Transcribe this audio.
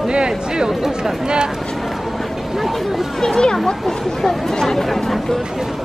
ねえ、銃落としたね。だけど1はもっとすごい。